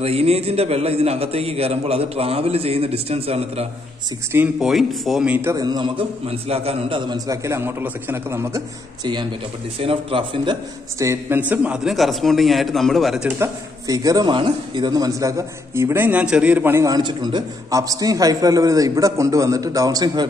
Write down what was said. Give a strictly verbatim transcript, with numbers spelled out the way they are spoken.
ഡ്രെയിനേജിന്റെ വെള്ളം ഇതിനകത്തേക്ക് കയറുമ്പോൾ അത് ട്രാവൽ ചെയ്യുന്ന ഡിസ്റ്റൻസ് ആണ് എത്ര? Sixteen point four metre എന്ന് നമുക്ക് മനസ്സിലാക്കാനുണ്ട്. അത് മനസ്സിലാക്കിയാൽ അങ്ങോട്ടുള്ള സെക്ഷനൊക്കെ നമുക്ക് ചെയ്യാൻ പറ്റും. അപ്പോൾ ഡിസൈൻ ഓഫ് ട്രഫിന്റെ സ്റ്റേറ്റ്മെന്റ്സും അതിന് കറസ്പോണ്ടിങ് ആയിട്ട് നമ്മൾ വരച്ചെടുത്ത ഫിഗറുമാണ് ഇതൊന്ന് മനസ്സിലാക്കുക. ഇവിടെ ഞാൻ ചെറിയൊരു പണി കാണിച്ചിട്ടുണ്ട്. Upstream high flood level ഇവിടെ കൊണ്ടുവന്നിട്ട് ഡൗൺ സ്ട്രീം.